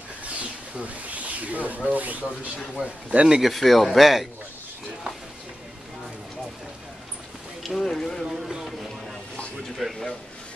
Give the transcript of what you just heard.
Bro, I'm gonna throw this shit away. That nigga fell back. What'd you pay for that one?